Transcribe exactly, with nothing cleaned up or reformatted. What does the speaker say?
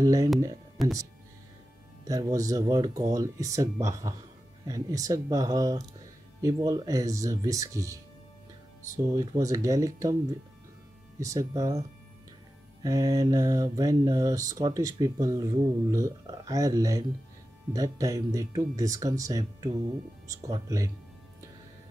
Ireland, there was a word called Uisge Beatha, and Uisge Beatha evolved as whiskey. So it was a Gaelic term, Uisge Beatha. And uh, when uh, Scottish people ruled Ireland, that time they took this concept to Scotland.